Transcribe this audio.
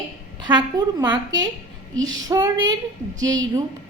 ঠাকুর মাকে ঈশ্বরের যেই রূপ।